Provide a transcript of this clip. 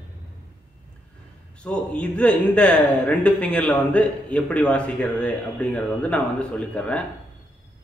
So இது இந்த ரெண்டு ஃபிங்கரில் வந்து எப்படி வாசிக்கிறது அப்படிங்கிறத வந்து நான் வந்து சொல்லித்தர்றேன்.